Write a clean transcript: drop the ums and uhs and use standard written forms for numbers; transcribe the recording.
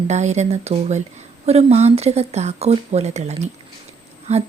ഉണ്ടായിരുന്ന തൂവൽ ഒരു മാന്ത്രിക താക്കോൽ പോലെ തിളങ്ങി.